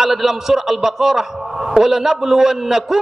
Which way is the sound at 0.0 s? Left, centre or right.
Centre.